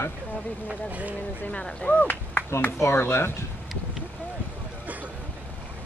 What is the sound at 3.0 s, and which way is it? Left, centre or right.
Speech, left.